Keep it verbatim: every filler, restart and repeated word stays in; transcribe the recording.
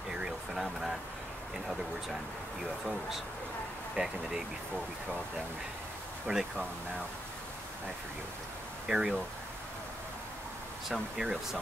Aerial phenomenon, in other words, on U F Os. Back in the day before we called them, what do they call them now? I forget what they, aerial, some aerial something.